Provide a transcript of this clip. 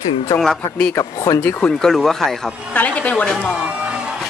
ถึงจงรักภักดีกับคนที่คุณก็รู้ว่าใครครับ ตอนแรกจะเป็นวอลเดอมอร์